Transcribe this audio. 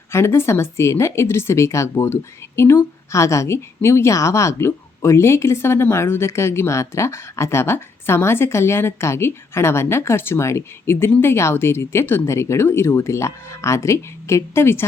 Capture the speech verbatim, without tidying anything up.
ಹಣದ ಸಮಸ್ಯೆಯನ್ನು ಎದುರಿಸಬೇಕಾಗ್ಬೋದು. ಇನ್ನು ಹಾಗಾಗಿ ನೀವು ಯಾವಾಗಲೂ ಒಳ್ಳೆಯ ಕೆಲಸವನ್ನು ಮಾಡುವುದಕ್ಕಾಗಿ ಮಾತ್ರ ಅಥವಾ ಸಮಾಜ ಕಲ್ಯಾಣಕ್ಕಾಗಿ ಹಣವನ್ನು ಖರ್ಚು ಮಾಡಿ. ಇದರಿಂದ ಯಾವುದೇ ರೀತಿಯ ತೊಂದರೆಗಳು ಇರುವುದಿಲ್ಲ. ಆದರೆ ಕೆಟ್ಟ ವಿಚಾರ.